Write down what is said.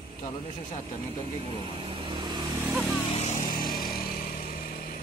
Calone sing sadan ngeten iki kula, Mas.